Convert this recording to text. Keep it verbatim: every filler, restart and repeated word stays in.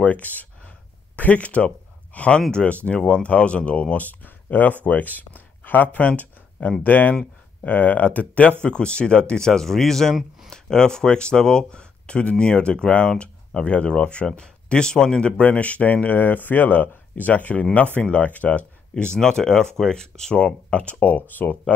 Earthquakes picked up hundreds, near one thousand almost, earthquakes happened, and then uh, at the depth we could see that this has risen earthquakes level to the near the ground, and we had eruption. This one in the Brennisteinfjall is actually nothing like that. It's not an earthquake swarm at all. So that.